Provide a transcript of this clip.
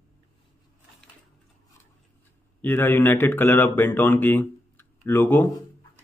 ये रहा United colour of Benton की लोगो।